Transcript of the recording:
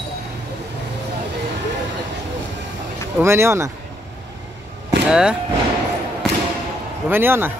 Umeniona? Eh? Umeniona?